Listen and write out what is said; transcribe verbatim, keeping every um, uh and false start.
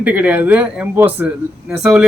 கிடையாது, எம்போஸ் நெசவுலேயே.